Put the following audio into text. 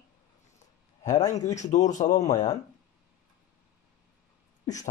Herhangi üçü doğrusal olmayan 3